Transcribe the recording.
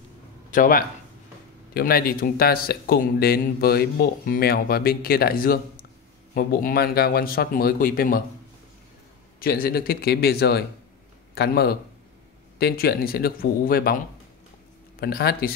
Chào các bạn. Thì hôm nay thì chúng ta sẽ cùng đến với bộ Mèo và Bên kia đại dương, một bộ manga one shot mới của IPM. Chuyện sẽ được thiết kế bìa rời, cán mờ. Tên truyện thì sẽ được phủ UV bóng. Phần art thì